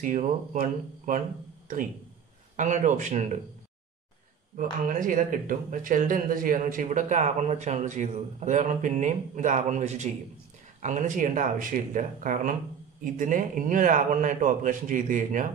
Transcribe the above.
0 1 1 3 അങ്ങനെ ഒരു ഓപ്ഷൻ ഉണ്ട്. അപ്പോൾ അങ്ങനെ ചെയ്താൽ കിട്ടും. പക്ഷെ ചിലർ എന്താ ചെയ്യാന്ന് വെച്ചാൽ ഇവിടെയൊക്കെ R1 വെച്ചാണല്ലോ ചെയ്തത്, അത് കാരണം പിന്നെയും ഇത് R1 വെച്ച് ചെയ്യും. അങ്ങനെ ചെയ്യേണ്ട ആവശ്യമില്ല. കാരണം ഇതിനെ ഇനിയൊരു R1 ആയിട്ട് ഓപ്പറേഷൻ ചെയ്ത് കഴിഞ്ഞാൽ.